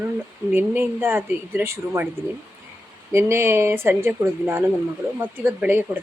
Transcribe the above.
ನಿನ್ನೆಯಿಂದ ಅದು ಇದನ್ನು ಶುರು ಮಾಡಿದ್ದೀನಿ. ನಿನ್ನೆ ಸಂಜೆ ಕುಡಿದ್ವಿ ನಾನು, ನನ್ನ ಮಗಳು, ಮತ್ತು ಇವತ್ತು ಬೆಳಗ್ಗೆ ಕುಡಿದೆ.